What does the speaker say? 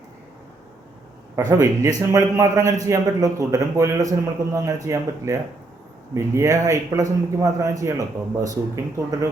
പക്ഷേ വലിയ സിനിമകൾക്ക് മാത്രം അങ്ങനെ ചെയ്യാൻ പറ്റുള്ളൂ. തുടരും പോലെയുള്ള സിനിമകൾക്കൊന്നും അങ്ങനെ ചെയ്യാൻ പറ്റില്ല. വലിയ ഹൈപ്പുള്ള സിനിമയ്ക്ക് മാത്രമേ അങ്ങനെ ചെയ്യുള്ളൂ. ഇപ്പോൾ ബസൂക്കയും തുടരും.